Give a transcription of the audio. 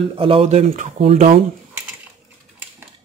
Allow them to cool down.